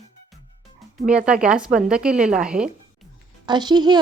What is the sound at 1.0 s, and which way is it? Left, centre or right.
A woman's voice, centre.